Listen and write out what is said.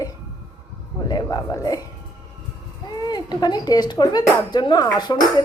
বলে বাবালে, একটুখানি টেস্ট করবে, তার জন্য আসন।